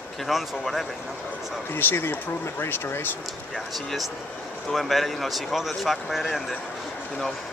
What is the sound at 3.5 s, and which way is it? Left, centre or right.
Speech, centre.